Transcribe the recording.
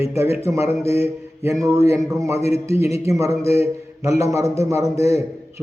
தவிர்க்கும் மருந்து, என்னுள் என்றும் மதுரித்து இனிக்கும் மருந்து, நல்ல மருந்து மருந்து.